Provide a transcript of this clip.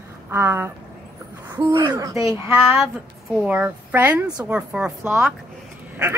Who they have for friends or for a flock.